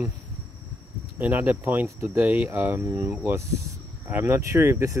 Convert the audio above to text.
Another point today was, I'm not sure if this